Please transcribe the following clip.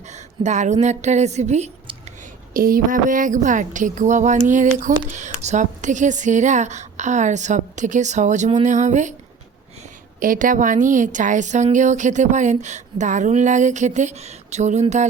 দারুণ একটা রেসিপি। এইভাবে একবার ঠেকুয়া বানিয়ে দেখুন, সবথেকে সেরা আর সবথেকে সহজ মনে হবে। এটা বানিয়ে চায়ের সঙ্গেও খেতে পারেন, দারুণ লাগে খেতে। চলুন তাহলে।